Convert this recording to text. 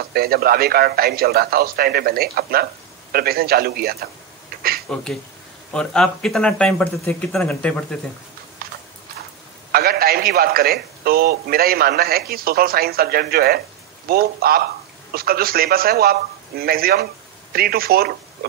सकते हैं, जब रावे का टाइम चल रहा था उस टाइम पे मैंने अपना प्रिपरेशन चालू किया था। ओके, और आप कितना टाइम पढ़ते थे, कितना घंटे पढ़ते थे? अगर टाइम की बात करें तो मेरा ये मानना है कि social science subject जो है वो आप उसका जो सिलेबस है वो आप मैक्सिमम 3 to 4।